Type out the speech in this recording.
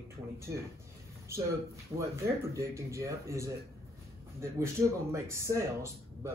22. So what they're predicting, Jeff, is that we're still going to make sales, but